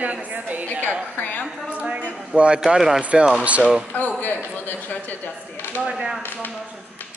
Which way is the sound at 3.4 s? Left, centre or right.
Right.